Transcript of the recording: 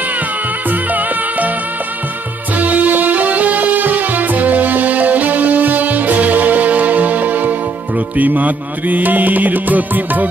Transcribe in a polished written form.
প্রতি মাতৃর প্রতি।